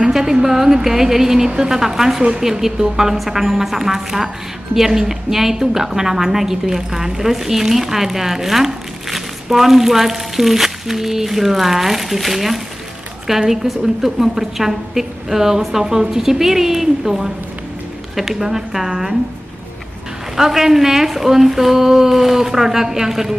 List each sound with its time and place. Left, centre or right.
0.0 s a woman's voice: centre
20.3 s a woman's voice: centre